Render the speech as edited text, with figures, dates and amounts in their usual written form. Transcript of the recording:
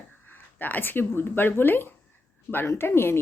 তা আজকে বুধবার বলেই বারণটা নিয়ে।